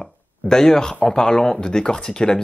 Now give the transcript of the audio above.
D'ailleurs, en parlant de décortiquer la musique,